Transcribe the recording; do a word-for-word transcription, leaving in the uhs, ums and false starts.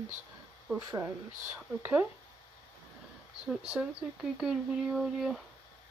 Or friends, okay? So it sounds like a good video idea.